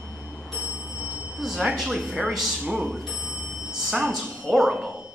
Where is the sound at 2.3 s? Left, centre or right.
Centre.